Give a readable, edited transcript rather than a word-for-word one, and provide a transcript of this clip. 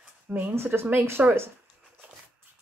mean. So just make sure it's